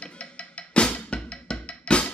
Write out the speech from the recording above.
(no speech)